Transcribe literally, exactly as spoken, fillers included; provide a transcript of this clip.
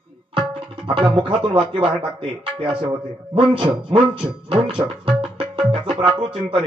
आपल्या मुखातून वाक्य बाहेर टाकते, ते असे होते, मुंच मुंच मुंच. त्याचं प्राकृत चिंतन.